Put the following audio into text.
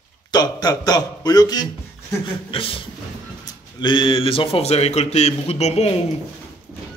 Ta, ta, ta. Oyoki. Les enfants, vous avez récolté beaucoup de bonbons ou?